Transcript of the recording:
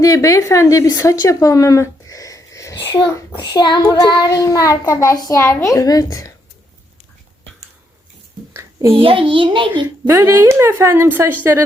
Beyefendiye bir saç yapalım hemen. Şu hamuru arayayım arkadaşlar bir. Evet. İyi. Ya yine gitti. Böyle iyi mi efendim saçları?